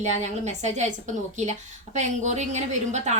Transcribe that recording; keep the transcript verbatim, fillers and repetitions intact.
ഞങ്ങൾ മെസ്സേജ് അയച്ചപ്പോൾ നോക്കിയില്ല. അപ്പോൾ എൻക്വയറി ഇങ്ങനെ വരുമ്പോൾ.